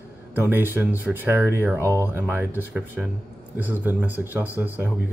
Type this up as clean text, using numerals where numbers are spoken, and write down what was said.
Donations for charity are all in my description. This has been Mystic Justice. I hope you